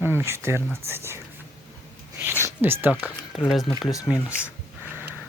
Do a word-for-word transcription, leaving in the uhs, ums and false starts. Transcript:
чотирнадцять. Десь так, приблизно плюс-мінус.